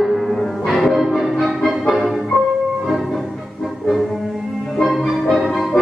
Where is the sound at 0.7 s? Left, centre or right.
Centre.